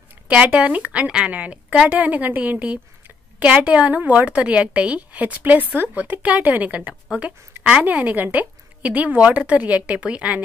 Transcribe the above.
Cationic and anionic. Cationic అంటే ఏంటి? Cation వాటర్తో రియాక్ట్ అయ్యి H+ పోతే క్యాటయానిక్ అంటాం. ఓకే, యానయానిక్ అంటే ఇది వాటర్తో రియాక్ట్ అయిపోయి.